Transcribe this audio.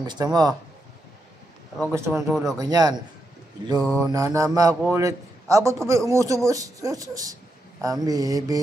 Gusto mo? Anong gusto mong tulog? Ganyan. Luna na makulit. Abot pa ba yung umuso mo? Sus, sus. Ang bibi.